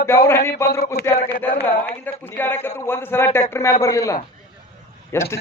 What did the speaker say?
ಬೆವ್ರ ಹನಿ ಬಂದ್ರು ಕುಸ್ತಿ ಆಡಕತ್ತಾರ. ಆಗಿಂದ ಕುಸ್ತಿ ಆಡಕತ್ರ ಒಂದ್ ಸಲ ಟ್ರ್ಯಾಕ್ಟರ್ ಮೇಲೆ ಬರ್ಲಿಲ್ಲ. ಎಷ್ಟು.